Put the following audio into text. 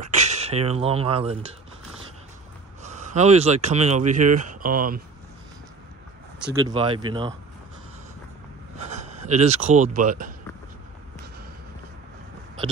Here in Long Island. I always like coming over here. It's a good vibe, you know. It is cold, but I